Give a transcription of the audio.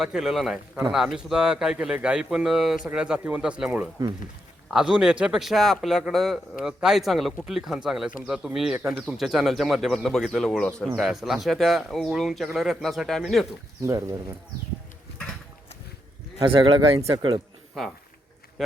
केलेला नाही, कारण आम्ही सुद्धा काय केलंय, गायी पण सगळ्या जातीवंत असल्यामुळं अजून याच्यापेक्षा आपल्याकडं काय चांगलं, कुठली खाण चांगलं आहे, समजा तुम्ही एखाद्या तुमच्या चॅनलच्या माध्यमातून बघितलेलं ओळ असेल, काय असेल, अशा त्या वळूंच्याकडे रत्नासाठी आम्ही नेतो. बरं बरं बरं हा सगळा गाईंचा कळप. हा.